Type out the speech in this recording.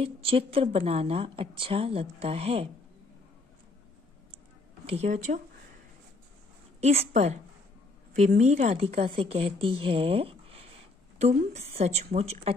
चित्र बनाना अच्छा लगता है। ठीक है बच्चों, इस पर विम्मी राधिका से कहती है, तुम सचमुच।